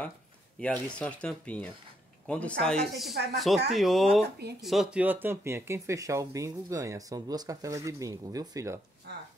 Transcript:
E ali são as tampinhas. Quando sair, sorteou a tampinha. Quem fechar o bingo ganha. São duas cartelas de bingo, viu, filho? Ah.